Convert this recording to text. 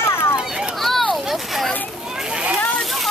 Oh, okay.